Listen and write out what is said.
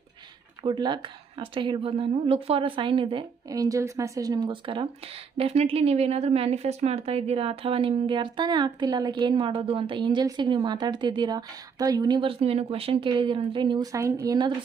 Good luck ಅಷ್ಟೇ ಹೇಳ್ಬೋದು ನಾನು. Look for a sign ಇದೆ, ಏಂಜಲ್ಸ್ ಮೆಸೇಜ್ ನಿಮಗೋಸ್ಕರ. ಡೆಫಿನೆಟ್ಲಿ ನೀವೇನಾದರೂ ಮ್ಯಾನಿಫೆಸ್ಟ್ ಮಾಡ್ತಾ ಇದ್ದೀರಾ ಅಥವಾ ನಿಮಗೆ ಅರ್ಥನೇ ಆಗ್ತಿಲ್ಲ ಲೈಕ್ ಏನು ಮಾಡೋದು ಅಂತ, ಏಂಜಲ್ಸಿಗೆ ನೀವು ಮಾತಾಡ್ತಿದ್ದೀರಾ ಅಥವಾ ಯೂನಿವರ್ಸ್ ನೀವೇನೋ ಕ್ವೆಶನ್ ಕೇಳಿದ್ದೀರಾ ಅಂದರೆ ನೀವು ಸೈನ್ ಏನಾದರೂ.